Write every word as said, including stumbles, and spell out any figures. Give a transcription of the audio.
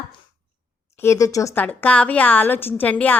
ఎదురు చూస్తాడు. కావ్య ఆలోచించండి.